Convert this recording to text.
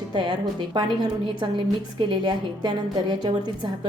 तयार होते. पाणी घालून हे चांगले मिक्स केलेले आहे. त्यानंतर याच्यावरती झाकण.